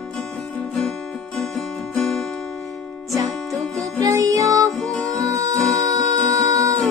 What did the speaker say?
চাতক প্রায়।